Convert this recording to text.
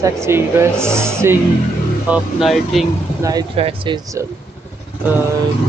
Sexy dressing up night dresses.